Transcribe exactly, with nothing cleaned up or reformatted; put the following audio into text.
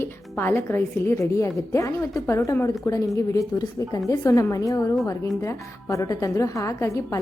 ಪಾಲಕ್ rice ಇಲ್ಲಿ ready ಆಗುತ್ತೆ. ನಾನಿವತ್ತು ಪರೋಟ ಮಾಡೋದು ಕೂಡ ನಿಮಗೆ ವಿಡಿಯೋ ತೋರಿಸ್ಬೇಕಂದೆ. ಸೊ ನಮ್ಮ ಮನೆಯವರು ಹೊರಗಿಂದ ಪರೋಟ ತಂದರು, ಹಾಗಾಗಿ.